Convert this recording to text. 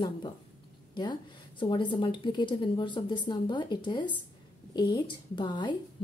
Number. Yeah. So what is the multiplicative inverse of this number? It is 8 by